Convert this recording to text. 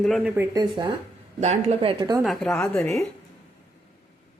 ఇందులోనే పెట్టేసా, దాంట్లో పెట్టడం నాకు రాదని.